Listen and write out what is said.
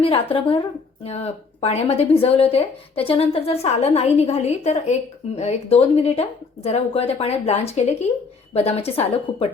मी रात्रभर पाण्यामध्ये भिजवले होते. त्याच्यानंतर जर सालं नाही निघाली तर एक 2 मिनिटं जरा उकळत्या पाण्यात ब्लांच केले की बदामाची सालं खूप.